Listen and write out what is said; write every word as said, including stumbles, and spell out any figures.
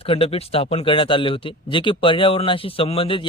खंडपीठ स्थापन करण्यात आले होते, जे की पर्यावरणाशी संबंधित.